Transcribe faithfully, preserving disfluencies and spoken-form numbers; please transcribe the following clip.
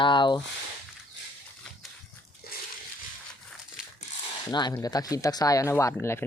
าว นายเพิ่นก็ตักหินตักทรายเอาในวัดนี่แหละพี่